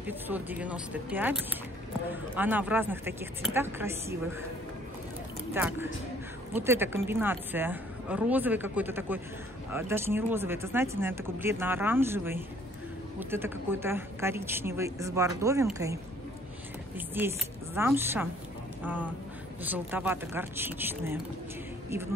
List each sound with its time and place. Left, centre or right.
0.0 s speech: centre
5.5 s speech: centre